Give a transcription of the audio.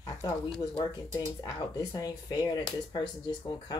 I thought we was working things out. This ain't fair that this person just gonna come.